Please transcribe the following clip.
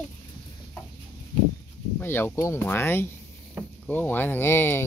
Máy dầu của ông ngoại. Của ông ngoại thằng An.